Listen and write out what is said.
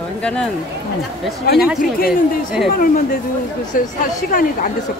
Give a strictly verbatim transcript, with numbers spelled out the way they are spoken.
그러니까는 열심히 그냥 하시면 아니 그렇게 돼. 했는데 삼만 얼마인데도 그 사- 시간이 안 돼서.